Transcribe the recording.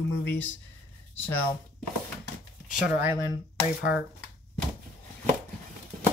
Movies. So, Shutter Island, Braveheart.